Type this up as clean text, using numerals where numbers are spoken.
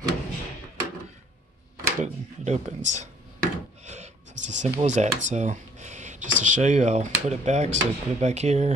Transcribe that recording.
Boom, it opens. So it's as simple as that. So just to show you, I'll put it back. So put it back here.